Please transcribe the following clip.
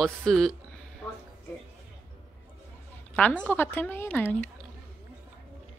버스. 버스. 맞는 것 같으면 해, 나연이.